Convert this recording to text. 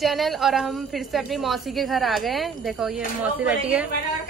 Channel और हम फिर से अपनी मौसी के घर आ गए हैं। देखो ये मौसी बैठी है।